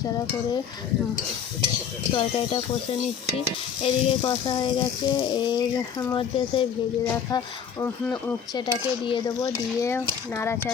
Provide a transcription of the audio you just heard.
করে তরকারিটা কষে নিচ্ছি। এদিকে কষা হয়ে গেছে। এর মধ্যে সেই ভেজে রাখা উচ্ছেটাকে দিয়ে দেবো, দিয়ে নাড়াচাড়া।